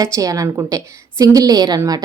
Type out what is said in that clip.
చేయాలనుకుంటే single layer అనమాట.